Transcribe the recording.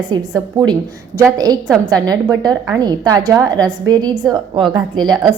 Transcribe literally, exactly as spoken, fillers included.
सीड्सचं pudding, ज्यात एक चमचा नट बटर आणि ताज्या रसबेरीज घातलेल्या.